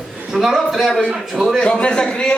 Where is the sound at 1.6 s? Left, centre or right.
Left.